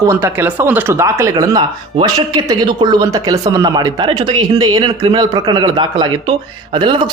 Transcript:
ಕೆಲಸ, ಒಂದಷ್ಟು ದಾಖಲೆಗಳನ್ನ ವಶಕ್ಕೆ ತೆಗೆದುಕೊಳ್ಳುವಂತ ಕೆಲಸವನ್ನ ಮಾಡಿದ್ದಾರೆ. ಜೊತೆಗೆ ಹಿಂದೆ ಏನೇನು ಕ್ರಿಮಿನಲ್ ಪ್ರಕರಣಗಳು ದಾಖಲಾಗಿತ್ತು ಅದೆಲ್ಲದಕ್ಕೂ.